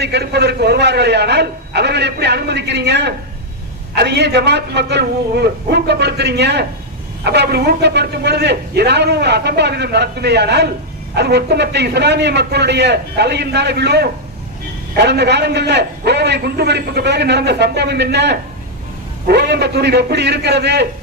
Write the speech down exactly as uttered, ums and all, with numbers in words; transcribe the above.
கெடுப்பதற்கு வருவார்களே ஆனால் அவர்கள் எப்படி அனுமதிக்கிறீங்க? அதை ஏன் ஜமாத் மக்கள் ஊ- ஊ- ஊக்கப்படுத்துறீங்க? அப்ப அப்படி ஊக்கப்படுத்தும் பொழுது ஏதாவது ஒரு அசம்பாவிதம் நடக்குமேயானால் அது ஒட்டுமொத்த இஸ்லாமிய மக்களுடைய தலையில் தானே விழும். கடந்த காலங்கள்ல கோவை குண்டு வெடிப்புக்கு பிறகு நடந்த சம்பவம் என்ன? கோயம்புத்தூரில் எப்படி இருக்கிறது?